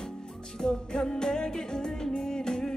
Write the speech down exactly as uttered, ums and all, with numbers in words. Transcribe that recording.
지독한 내게 의미를.